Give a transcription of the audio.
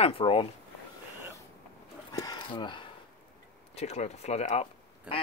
Chamfer on. Tickler to flood it up.